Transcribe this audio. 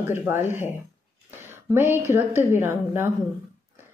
अग्रवाल है। मैं एक रक्त वीरांगना हूँ।